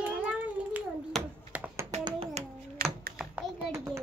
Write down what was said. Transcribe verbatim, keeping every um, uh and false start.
ہلاونی وی ہوندی ہے۔ ایہہ نہیں ہلاونی۔ ایہہ گڑ۔